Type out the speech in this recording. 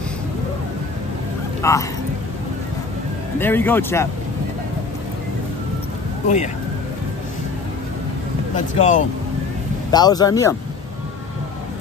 And there we go, chat. Oh yeah. Let's go. That was our meal.